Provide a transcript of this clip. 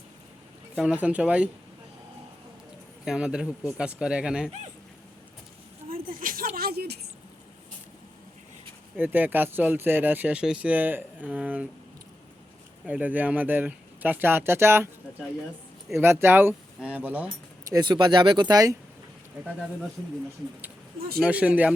কেমন আছেন সবাই? আমাদের হুপু কাজ করে এখানে। এতে কাজ চলছে, এটা শেষ হয়েছে। এটা যে আমাদের চাচা, চাচা এবার চাও। হ্যাঁ বলো। এই সুপা যাবে কোথায়? এটা যাবে নরসিংদী। নরসিংদী। নরসিংদী।